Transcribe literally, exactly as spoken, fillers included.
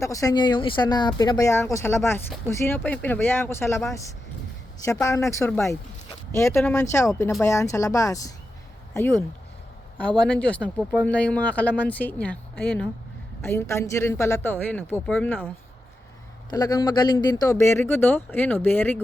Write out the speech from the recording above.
Ko sa inyo yung isa na pinabayaan ko sa labas. Kung sino pa yung pinabayaan ko sa labas, siya pa ang nag-survive. Eh, ito naman siya, oh, pinabayaan sa labas. Ayun. Awa ng Diyos, nagpo-form na yung mga kalamansi niya. Ayun, oh. Ay, yung tangerine pala to. Ayun, nagpo-form na, oh. Talagang magaling din to. Very good, oh. Ayun, oh, very good.